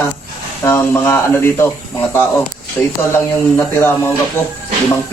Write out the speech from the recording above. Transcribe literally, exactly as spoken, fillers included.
Ng mga ano dito, mga tao. So ito lang yung natira, mga gapo, limang.